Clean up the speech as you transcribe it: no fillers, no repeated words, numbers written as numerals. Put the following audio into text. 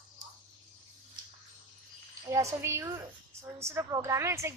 Yeah, so we use, so this is the programming. It's like